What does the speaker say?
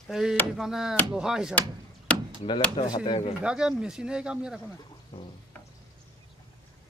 এই মানে লোহা হিচাপে। বেলেগ চব হাতেৰে কৰে। বিভাগে মেচিনে কাম ইয়াত একো নাই।